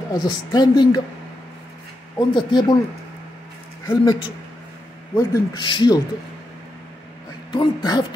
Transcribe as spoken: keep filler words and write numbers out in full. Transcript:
As a standing on the table helmet welding shield. I don't have to.